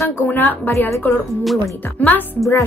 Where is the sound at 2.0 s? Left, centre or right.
Left.